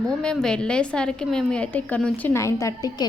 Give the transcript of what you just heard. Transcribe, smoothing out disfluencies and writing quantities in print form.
మేము వెళ్ళేసరికి మేము అయితే ఇక్కడ నుంచి 9:30కి.